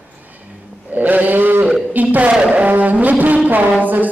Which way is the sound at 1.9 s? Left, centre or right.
Right.